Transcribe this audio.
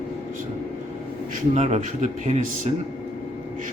Güzel. Şunlar bak, şurada penisin.